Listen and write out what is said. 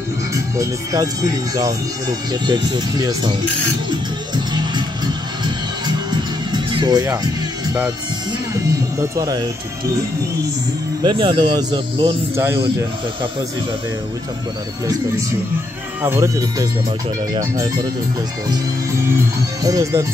When it starts cooling down, it'll get back to a clear sound. So yeah, that's what I had to do. Then yeah, there was a blown diode and a capacitor there, which I'm gonna replace very soon. I've already replaced them actually. Yeah, I've already replaced those. Anyways, that's